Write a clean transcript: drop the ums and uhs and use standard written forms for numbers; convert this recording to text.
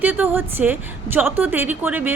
দ্বিতীয়ত হচ্ছে যত দেরি করে।